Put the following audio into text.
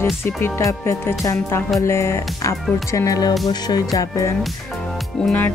রেসিপিটা পেতে চান তাহলে আপুর চ্যানেলে অবশ্যই যাবেন। ওনার।